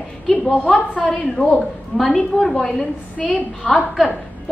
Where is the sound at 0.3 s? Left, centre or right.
Left.